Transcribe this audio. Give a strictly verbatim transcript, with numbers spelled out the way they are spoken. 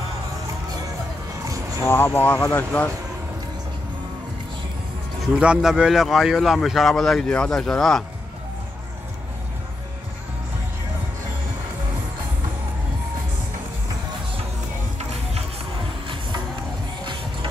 Aha bak arkadaşlar. Şuradan da böyle kayıyorlarmış, arabada gidiyor arkadaşlar ha.